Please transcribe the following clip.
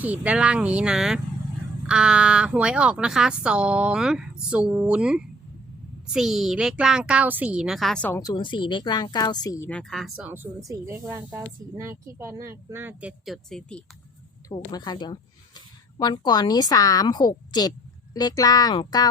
ขีดด้านล่างนี้นะ หวยออกนะคะ204เลขล่าง94นะคะ204เลขล่าง94นะคะ204เลขล่าง94น่าคิดว่าน่าจะจดสถิติ ถูกนะคะ เดี๋ยว วันก่อนนี้367เลขล่าง